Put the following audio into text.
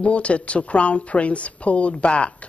Promoted to Crown Prince pulled back.